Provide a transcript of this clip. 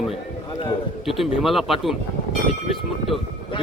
आहे. तिथून भीमाला पाठवून 21 मूर्त.